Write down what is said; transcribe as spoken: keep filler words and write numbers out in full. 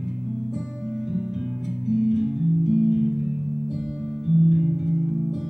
(no speech)